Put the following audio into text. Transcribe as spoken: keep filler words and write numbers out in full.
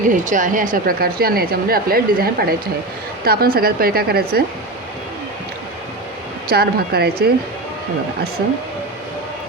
घ्यायची आहे अशा प्रकारची आणि याच्यामध्ये आपल्याला डिझाईन पाडायची आहे. तर आपण सगळ्यात पहिले काय करायचं आहे, चार भाग करायचे. हे बघा असं.